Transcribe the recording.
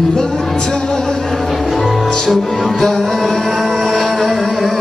รักเธอ จนตาย